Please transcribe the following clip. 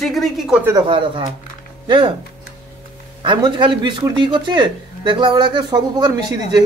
কি করছে দেখা দেখা, আমি বলছি খালি বিস্কুট দিয়ে করছে, দেখলা বেড়াকে ସବୁ প্রকার মিশিয়ে দিচ্ছে।